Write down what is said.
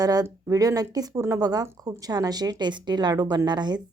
तर व्हिडिओ नक्कीच पूर्ण बघा, खूप छान असे टेस्टी लाडू बनणार आहेत.